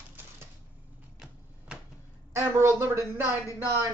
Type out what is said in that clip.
Emerald number to 99.